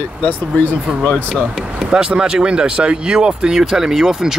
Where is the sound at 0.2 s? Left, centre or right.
Left.